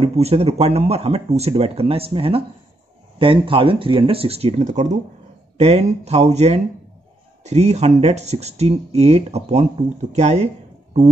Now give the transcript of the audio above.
पूछ रहे थे रिक्वायर्ड नंबर, हमें 2 से डिवाइड करना है इसमें, है ना, 10,368 में तो कर दो 10,368 अपॉन 2, तो क्या है?